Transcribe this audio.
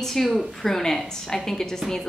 To prune it. I think it just needs a